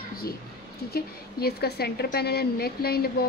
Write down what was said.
ये, ठीक है। ये इसका सेंटर पैनल है, नेक लाइन लगवाओ।